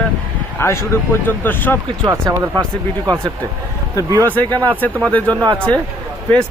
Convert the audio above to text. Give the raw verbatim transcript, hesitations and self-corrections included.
Eyeshadow পর্যন্ত সব কিছু আছে আমাদের ফার্সি বিউটি কনসেপ্টে। তো ভিউয়ার্স, এখানে আছে তোমাদের জন্য আছে ফেস।